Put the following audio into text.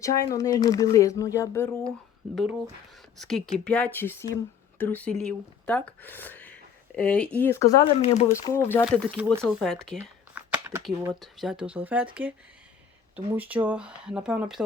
Звичайно, нижню білизну я беру скільки, 5 чи 7 трусілів, так? І сказали мені обов'язково взяти такі от салфетки. Такі от взяти салфетки, тому що, напевно, після